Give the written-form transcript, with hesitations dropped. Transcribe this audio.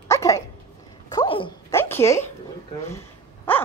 Okay, cool. Thank you. You're welcome. Wow.